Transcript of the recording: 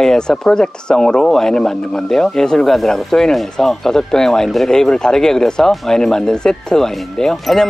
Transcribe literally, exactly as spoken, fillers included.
에서 프로젝트성으로 와인을 만든 건데요. 예술가들하고 조인을 해서 여섯 병의 와인들을 레이블을 다르게 그려서 와인을 만든 세트 와인인데요. 개념.